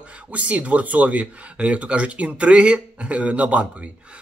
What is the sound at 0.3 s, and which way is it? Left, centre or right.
Speech, right.